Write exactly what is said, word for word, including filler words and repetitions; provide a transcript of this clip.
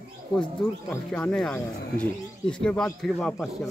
कुछ दूर पहुंचाने आया है। जी। इसके बाद फिर वापस चला।